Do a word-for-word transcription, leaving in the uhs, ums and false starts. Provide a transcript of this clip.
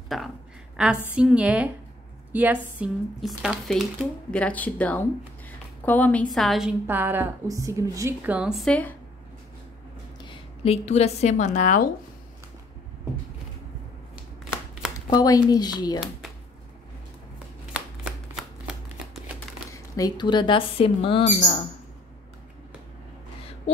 Tá. Assim é e assim está feito. Gratidão. Qual a mensagem para o signo de Câncer? Leitura semanal. Qual a energia? Leitura da semana.